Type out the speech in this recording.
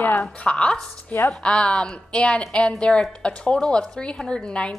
cost. Yep. And there are a total of 390.